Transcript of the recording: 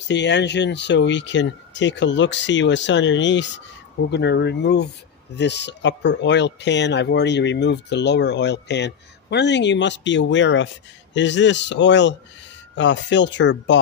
The engine so we can take a look, see what's underneath. We're going to remove this upper oil pan. I've already removed the lower oil pan. One thing you must be aware of is this oil filter.